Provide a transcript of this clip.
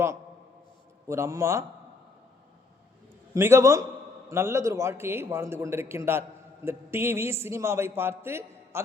ஒரு அம்மா மிகவும் நல்லதொரு வாழ்க்கையை வாழ்ந்து கொண்டிருக்கின்றார். இந்த டிவி சினிமாவை பார்த்து.